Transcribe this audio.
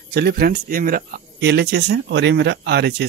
चलिए फ्रेंड्स, ये मेरा LHS है और ये मेरा RHS।